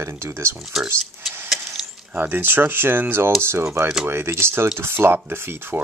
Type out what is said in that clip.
And do this one first. The instructions also, by the way, they just tell you to flop the feet forward.